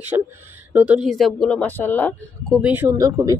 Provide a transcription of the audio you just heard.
নতুন হিজাবগুলো মাশাআল্লাহ খুবই সুন্দর, খুবই।